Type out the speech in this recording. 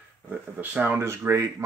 The sound is great.